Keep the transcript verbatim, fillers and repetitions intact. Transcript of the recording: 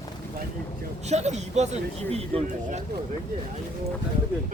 희한하게 이 밭은 잎이 넓어.